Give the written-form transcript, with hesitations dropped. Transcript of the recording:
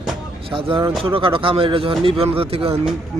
সাধারণ ছোটোখাটো খামারিরা যখন নিবে ওনাদের থেকে।